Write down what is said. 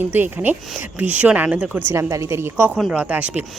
কিন্তু এখানে ভীষণ আনন্দ করছিলাম দাঁড়িয়ে দাঁড়িয়ে কখন রথ আসবে।